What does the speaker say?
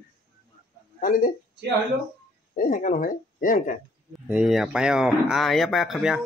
টানি দে। এই সেনেকা নহয়, এই সেনেকা। এইয়া পায়স, এইয়া পায়স খাবি।